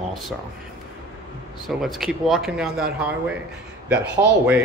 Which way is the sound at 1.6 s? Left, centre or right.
Centre.